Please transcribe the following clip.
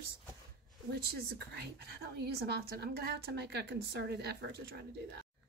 Which is great, but I don't use them often. I'm going to have to make a concerted effort to try to do that.